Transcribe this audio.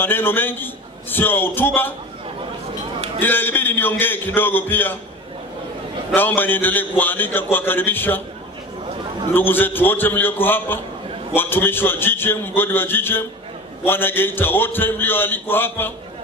Maneno mengi, sio hotuba, ila ilibidi niongee kidogo pia. Naomba niendelee kuwaalika, kuwakaribisha ndugu zetu wote mlioko hapa, watumishi wa GGM, mgodi wa GGM, wanageita wote mlioalikwa hapa.